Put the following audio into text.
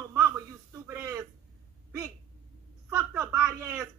Mama, you stupid ass, big, fucked up body ass.